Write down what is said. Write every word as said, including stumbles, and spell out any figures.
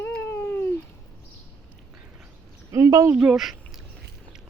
М. Балдеж.